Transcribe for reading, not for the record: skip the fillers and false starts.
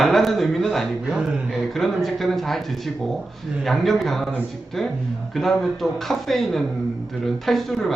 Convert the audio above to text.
말라는 의미는 아니고요. 네. 예, 그런 음식들은 잘 드시고 네. 양념이 강한 음식들, 그 다음에 또 카페인들은 탈수를.